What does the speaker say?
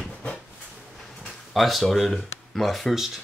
I started my first